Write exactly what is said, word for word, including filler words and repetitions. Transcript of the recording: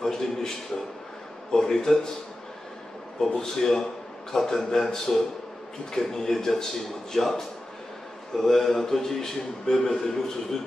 Vazhdimisht po rritet, popullsia ka tendencë që të ketë një jetëgjatësi më të gjatë dhe ato që ishin bebet e luftës dytë.